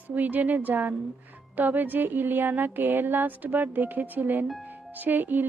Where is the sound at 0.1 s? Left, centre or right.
Right.